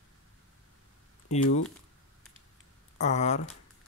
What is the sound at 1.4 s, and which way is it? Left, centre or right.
Speech, left.